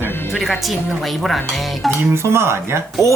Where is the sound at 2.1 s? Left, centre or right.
Right.